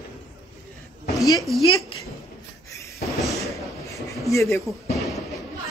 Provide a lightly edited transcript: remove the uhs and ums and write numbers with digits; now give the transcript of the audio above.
ये देखो।